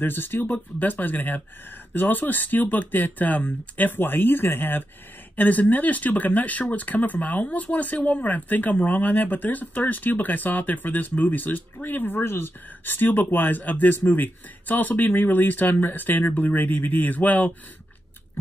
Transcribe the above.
There's a steelbook Best Buy is going to have. There's also a steelbook that FYE is going to have. And there's another steelbook. I'm not sure where it's coming from. I almost want to say Walmart, but I think I'm wrong on that. But there's a third steelbook I saw out there for this movie. So there's three different versions, steelbook-wise, of this movie. It's also being re-released on standard Blu-ray DVD as well.